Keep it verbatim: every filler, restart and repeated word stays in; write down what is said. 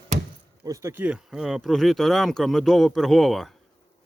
Ось такі е, прогріта рамка медово-пергова.